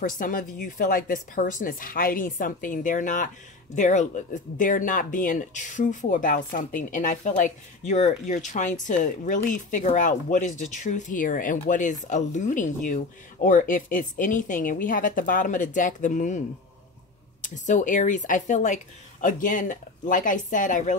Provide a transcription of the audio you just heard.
For some of you, feel like this person is hiding something. They're not being truthful about something. And I feel like you're trying to really figure out what is the truth here and what is eluding you, or if it's anything. And we have at the bottom of the deck, the moon. So Aries, I feel like, again, like I said, I really